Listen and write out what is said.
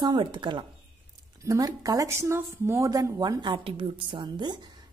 எடுத்துக்கலாம். இந்த மாதிரி collection of more than one attributes வந்து.